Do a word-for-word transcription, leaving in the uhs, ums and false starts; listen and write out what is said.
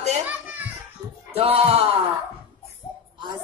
Да. А.